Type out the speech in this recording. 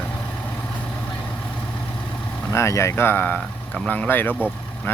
หัวหน้าใหญ่ก็กำลังไล่ระบบนะ